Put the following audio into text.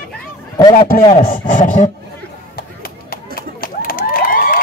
All our players substitute.